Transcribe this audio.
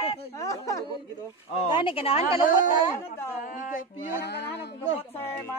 Oh. Gani ganahan kalubot ha. Lubot, sir.